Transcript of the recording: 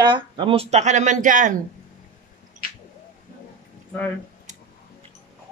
Kamusta ka naman dyan? Bye.